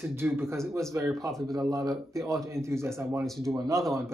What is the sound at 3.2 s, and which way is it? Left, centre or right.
Speech, centre.